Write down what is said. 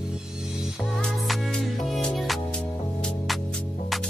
(no speech)